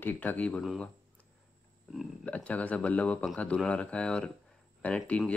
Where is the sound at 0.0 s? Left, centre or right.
Left.